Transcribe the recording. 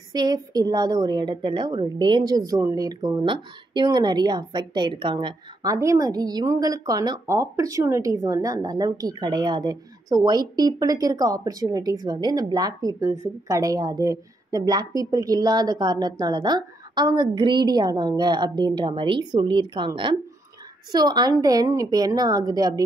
Safe இல்லாத ஒரு இடத்துல, ஒரு டேஞ்சர் ஜோனில் இருக்கவும் தான் இவங்க நிறைய அஃபெக்ட் ஆகிருக்காங்க. அதே மாதிரி இவங்களுக்கான ஆப்பர்ச்சுனிட்டிஸ் வந்து அந்த அளவுக்கு கிடையாது. ஸோ ஒயிட் பீப்புளுக்கு இருக்க ஆப்பர்ச்சுனிட்டிஸ் வந்து இந்த பிளாக் பீப்புள்ஸுக்கு கிடையாது. இந்த பிளாக் பீப்புளுக்கு இல்லாத காரணத்தினால தான் அவங்க க்ரீடி ஆனாங்க அப்படின்ற மாதிரி சொல்லியிருக்காங்க. So and then இப்போ என்ன ஆகுது அப்படி.